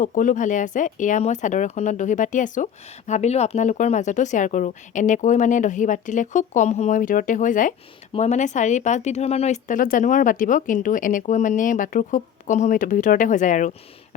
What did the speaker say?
সকলো ভালে আছে। এয়া মই চাদৰ এখনত দহি বাতি আছোঁ। ভাবিলোঁ আপোনালোকৰ মাজতো শ্বেয়াৰ কৰোঁ। এনেকৈ মানে দহি বাতিলে খুব কম সময়ৰ ভিতৰতে হৈ যায়। মই মানে 4-5 বিধৰ মানৰ ষ্টাইলত জানো আৰু বাতিব, কিন্তু এনেকৈ মানে বাতো খুব কম সময়ৰ ভিতৰতে হৈ যায় আৰু।